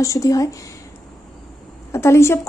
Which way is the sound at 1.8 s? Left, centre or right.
Left.